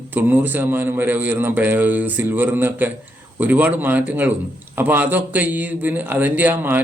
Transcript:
90% വരെ ഉയർന്ന സിൽവറിനൊക്കെ ഒരുപാട് മാറ്റങ്ങൾ വന്നു. അപ്പോൾ അതൊക്കെ ഇതിന് അതിന്റെ ആ